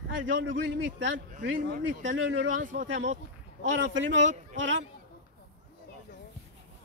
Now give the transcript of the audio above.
Erjon, du går in i mitten. Du är in i mitten nu när du har ansvaret hemåt. Adam följer med upp. Adam.